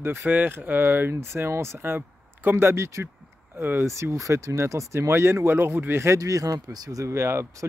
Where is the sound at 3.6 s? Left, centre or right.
Right.